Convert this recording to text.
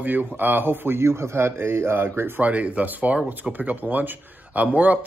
You. Hopefully you have had a great Friday thus far. Let's go pick up the lunch. More up.